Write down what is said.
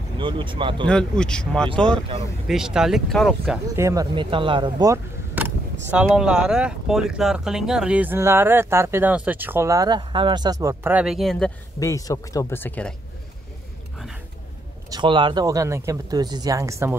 03 motor. 03 motor, 5 talik korobka, temir metanlari bor. Salonlari, poliklari qilingan, rezinlari, torpedani ustida chexollari, hamma narsasi bor. Probegi endi behisob kitob bo'lsa kerak. Mana. Chexollarni olgandan keyin bitta o'zingiz yangisidan.